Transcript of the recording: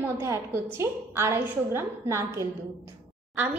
মধ্যে অ্যাড করছি 250 গ্রাম নারকেল দুধ। আমি